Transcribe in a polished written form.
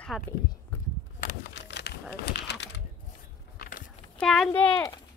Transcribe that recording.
Cubby. Okay. Found it.